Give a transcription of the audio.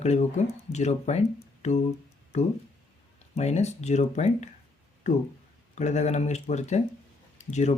ಕಳಿಬೇಕು. 0.22 minus 0.2 ಕಳೆದಾಗ ನಮಗೆ ಎಷ್ಟು ಬರುತ್ತೆ? ಜೀರೋ.